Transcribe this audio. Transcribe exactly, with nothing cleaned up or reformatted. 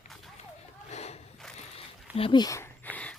Grabe.